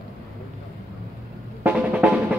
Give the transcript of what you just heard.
(no speech)